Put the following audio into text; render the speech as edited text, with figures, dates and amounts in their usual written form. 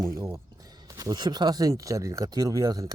요 14cm 짜리니까 뒤로 비어서니까.